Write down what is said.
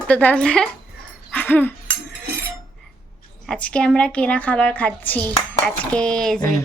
তো তাহলে আজকে আমরা কেনা খাবার খাচ্ছি। আজকে যে।